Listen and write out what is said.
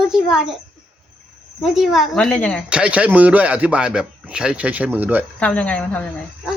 ที่ว่า ที่ว่า มันเล่นยังไง ใช้มือด้วยอธิบายแบบใช้มือด้วย ทำยังไงมันทำยังไง